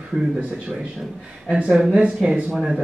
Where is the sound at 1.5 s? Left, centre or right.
Centre.